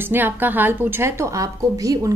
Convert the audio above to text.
उसने आपका हाल पूछा है तो आपको भी।